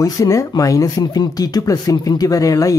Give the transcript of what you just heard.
നോയ്സിന് minus infinity to plus infinity വരെയുള്ള.